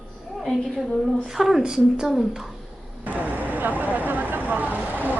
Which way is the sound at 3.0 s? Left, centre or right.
Right.